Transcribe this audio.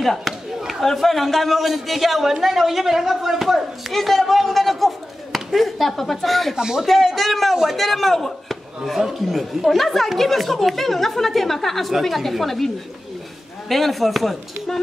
Telefone na ngai moko nitiki awa, nani akoyebela nga telefone? Izala bongo nga nakufa. Ta papa, tianga leka bo. Te, telema awa, telema awa. Oza kimia te. Onaza kimia, siko bobenga nga fona te maka aso bobenga telefone na bino. Benga na telefone.